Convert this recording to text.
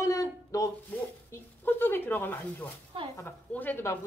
이거는 너 뭐 이 코 속에 들어가면 안 좋아. 헐. 봐봐. 옷에도 막.